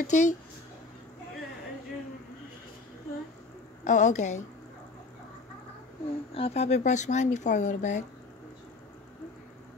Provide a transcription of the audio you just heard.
Teeth? Oh, okay. I'll probably brush mine before I go to bed.